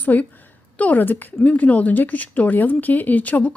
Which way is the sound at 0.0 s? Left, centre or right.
Left.